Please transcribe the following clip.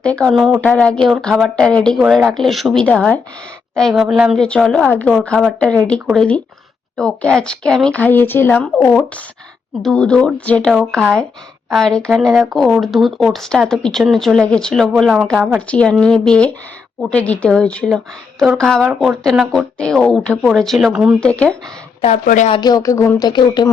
কারণ ওঠার আগে ওর খাবারটা রেডি করে রাখলে সুবিধা হয়, তাই ভাবলাম যে চলো আগে ওর খাবারটা রেডি করে দিই। তো ওকে আজকে আমি খাইয়েছিলাম ওটস, দুধ ওটস যেটা ও খায়। আর এখানে দেখো ওর দুধ ওটসটা এত পিছনে চলে গেছিলো বলে আমাকে আবার চেয়ার নিয়ে বেয়ে উঠে দিতে হয়েছিল। তো ওর খাবার করতে না করতে ও উঠে পড়েছিল ঘুম থেকে। তারপরে আগে ওকে ঘুম থেকে উঠে।